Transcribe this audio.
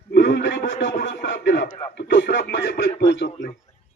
मिळून जरी बोट मोडून श्राप दिला तर तो श्राप माझ्यापर्यंत पोहोचत नाही.